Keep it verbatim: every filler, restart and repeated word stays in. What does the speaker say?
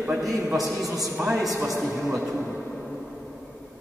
Bei dem, was Jesus weiß, was die Jünger tun.